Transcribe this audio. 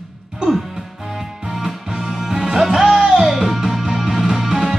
좋다!